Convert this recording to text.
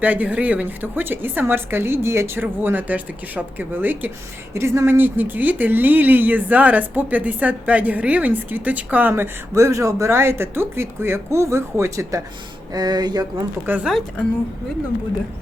Гривень. Хто хоче, і самарська лідія червона, теж такі шапки великі. Різноманітні квіти, лілії зараз по 55 гривень з квіточками. Ви вже обираєте ту квітку, яку ви хочете. Як вам показати? А ну, видно буде.